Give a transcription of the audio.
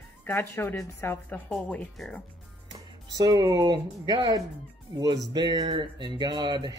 God showed himself the whole way through. So God was there and God